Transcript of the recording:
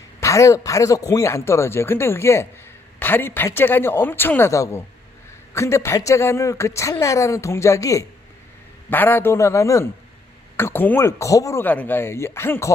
발에서 공이 안 떨어져요. 근데 그게 발이 발재간이 엄청나다고. 근데 발재간을 그 찰나라는 동작이 마라도나라는 그 공을 겁으로 가는 거예요.